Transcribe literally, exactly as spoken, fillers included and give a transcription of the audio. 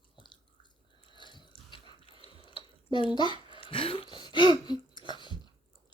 매운데?